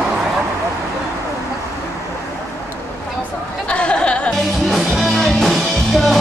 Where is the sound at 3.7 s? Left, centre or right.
Centre.